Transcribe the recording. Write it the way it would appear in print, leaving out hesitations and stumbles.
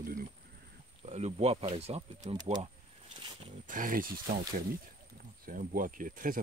De nous. Le bois, par exemple, est un bois très résistant aux termites. C'est un bois qui est très